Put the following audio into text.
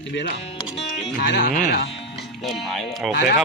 เบียร์แล้ว กิน หายแล้วหายแล้ว เริ่มหายแล้ว โอเคครับ